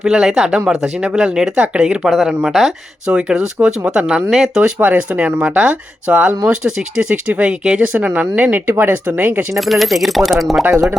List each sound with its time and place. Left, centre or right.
0.0 s speech: centre
2.2 s speech: centre
3.1 s speech: centre
4.8 s speech: right
9.6 s speech: centre
10.6 s speech: right